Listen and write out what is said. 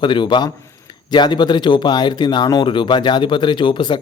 രൂപ. ജാതിപത്രി ചുവപ്പ് 1400 രൂപ. ജാതിപത്രി ചുവപ്പ്.